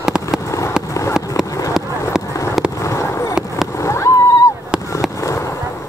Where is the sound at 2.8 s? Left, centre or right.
Left.